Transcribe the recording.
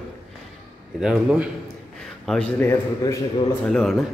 ഇതാകുമ്പം ആവശ്യത്തിന് എയർ സർക്കുലേഷനൊക്കെ ഉള്ള സ്ഥലമാണ്.